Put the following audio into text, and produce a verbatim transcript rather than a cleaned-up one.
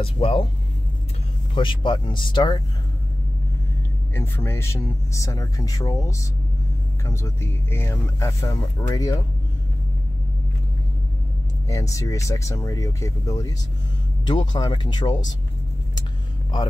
As well. Push button start, information center controls, comes with the A M F M radio and Sirius X M radio capabilities, dual climate controls, auto.